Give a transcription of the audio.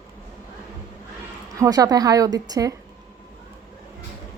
ওর সাথে হাইও দিচ্ছে।